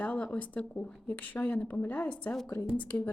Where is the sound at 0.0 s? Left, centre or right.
Left.